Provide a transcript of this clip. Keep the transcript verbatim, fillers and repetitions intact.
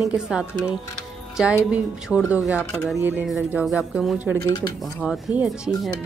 के साथ लें। चाय भी छोड़ दोगे आप अगर ये लेने लग जाओगे, आपके मुंह चढ़ गई तो बहुत ही अच्छी है।